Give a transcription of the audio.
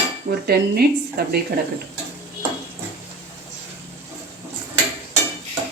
ஒரு 10 மினிட்ஸ் அப்படியே கிடக்கட்டும்.